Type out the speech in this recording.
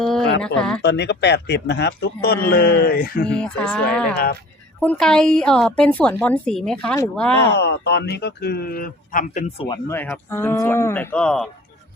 ครับ นะคะ ผมต้นนี้ก็80นะครับ ทุกต้นเลย นี่ค่ะ สวยๆเลยครับ คุณไกรเป็นสวนบอนสีไหมคะ หรือว่า ก็ตอนนี้ก็คือทำเป็นสวนด้วยครับ อ๋อ เป็นสวนแต่ก็